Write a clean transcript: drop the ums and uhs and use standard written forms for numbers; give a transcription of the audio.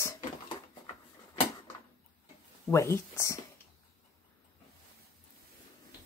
Wait.